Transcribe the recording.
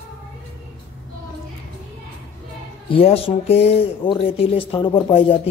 यह सूखे और रेतीले स्थानों पर पाई जाती।